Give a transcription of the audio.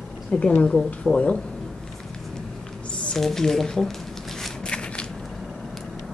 Again in gold foil. So beautiful.